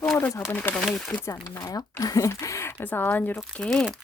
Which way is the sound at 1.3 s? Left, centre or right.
Left.